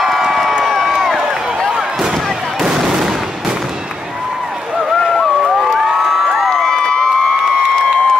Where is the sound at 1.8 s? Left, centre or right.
Centre.